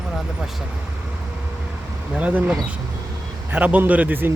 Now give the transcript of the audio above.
মনে হয় পারছে না। মেলা দিন লোক আসে না। হেরা বন্ধ করে দিছি।